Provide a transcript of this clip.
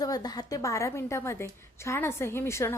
जवळ 10 ते 12 मिनिटांमध्ये छान असं हे मिश्रण.